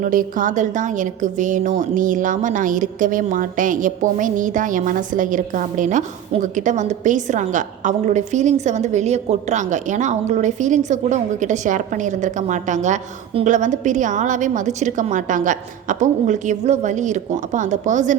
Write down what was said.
உன்னுடைய காதல் தான் எனக்கு வேணும், நீ இல்லாமல் நான் இருக்கவே மாட்டேன், எப்போவுமே நீ தான் என் மனசில் இருக்க அப்படின்னு உங்ககிட்ட வந்து பேசுகிறாங்க. அவங்களுடைய ஃபீலிங்ஸை வந்து வெளியே கொட்டுறாங்க. ஏன்னா அவங்களுடைய ஃபீலிங்ஸை கூட உங்ககிட்ட ஷேர் பண்ணி இருந்திருக்க மாட்டாங்க, உங்களை வந்து பெரிய ஆளாகவே மதிச்சிருக்க மாட்டாங்க. அப்போ உங்களுக்கு எவ்வளோ வலி இருக்கும். அப்போ அந்த பர்சன்.